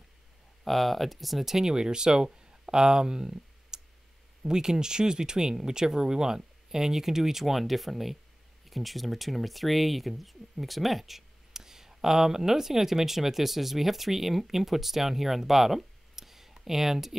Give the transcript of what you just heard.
It's an attenuator. So we can choose between whichever we want, and you can do each one differently. You can choose number 2, number 3. You can mix and match. Another thing I'd like to mention about this is we have three inputs down here on the bottom, and